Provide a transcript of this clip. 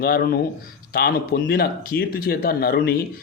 బంగారును తాను పొందిన కీర్తి చేత నరుని.